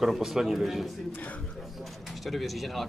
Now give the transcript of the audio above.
Skoro poslední, takže. Ještě věří, že naláká.